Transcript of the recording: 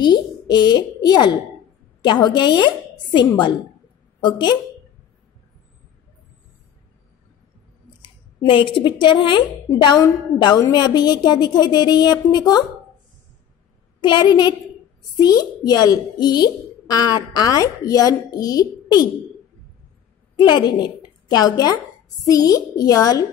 क्या हो गया ये? Cymbal. Okay, next picture है डाउन। डाउन में अभी ये क्या दिखाई दे रही है अपने को? Clarinet. CLERINET, clarinet. क्या हो गया? CLARINET।